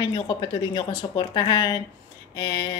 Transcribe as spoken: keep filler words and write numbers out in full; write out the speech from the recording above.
Nyo ko, patuloy nyo akong suportahan. And